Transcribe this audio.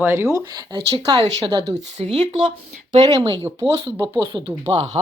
Варю, чекаю, що дадуть світло, перемию посуд, бо посуду багато.